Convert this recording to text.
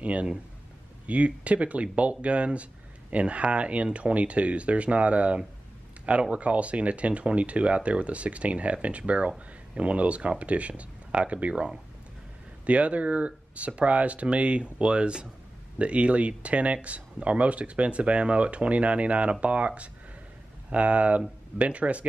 In typically bolt guns and high-end 22s. There's not a, I don't recall seeing a 10/22 out there with a 16.5 inch barrel in one of those competitions. I could be wrong. The other surprise to me was the Eley Tenex, our most expensive ammo at $20.99 a box. Benchrest